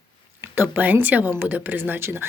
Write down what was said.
то пенсія вам буде призначена.